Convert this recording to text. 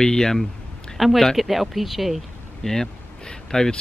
We And where to get the LPG. Yeah. David's